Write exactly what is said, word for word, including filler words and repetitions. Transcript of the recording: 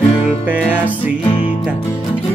Ylpeä siitä.